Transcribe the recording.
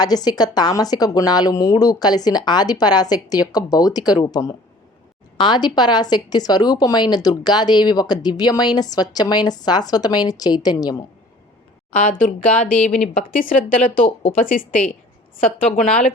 రాజసిక, తామసిక గుణాలు మూడు కలిసిన ఆదిపరాశక్తి యొక్క భౌతిక రూపము. ఆదిపరాశక్తి స్వరూపమైన దుర్గాదేవి ఒక దివ్యమైన, స్వచ్ఛమైన, శాశ్వతమైన చైతన్యము. ఆ దుర్గాదేవిని భక్తి శ్రద్ధలతో ఉపాసిస్తే సత్వగుణాలు.